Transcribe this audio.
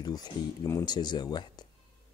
في حي المنتزه 1.